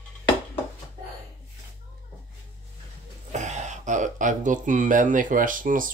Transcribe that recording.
I've gotten many questions.